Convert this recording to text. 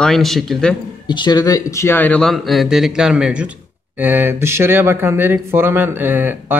Aynı şekilde içeride ikiye ayrılan delikler mevcut. Dışarıya bakan delik foramen.